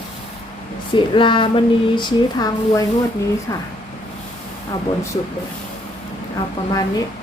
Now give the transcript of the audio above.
ศิลามณีชี้ทางรวยงวดนี้ค่ะ เอาบนสุดเลย เอาประมาณนี้